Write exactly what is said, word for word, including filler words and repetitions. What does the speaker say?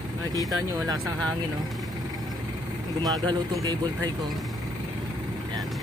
Makikita nyo, lakas ng hangin, oh. Gumagalaw tong cable tie ko. Yan.